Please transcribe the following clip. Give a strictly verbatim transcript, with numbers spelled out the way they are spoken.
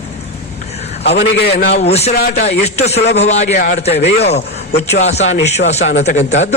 ಅವನಿಗೆ ನಾವು ಉಸಿರಾಟ ಎಷ್ಟು ಸುಲಭವಾಗಿ ಆಡ್ತೇವೆಯೋ, ಉಚ್ಛ್ವಾಸ ನಿಶ್ವಾಸ ಅನ್ನತಕ್ಕಂಥದ್ದು.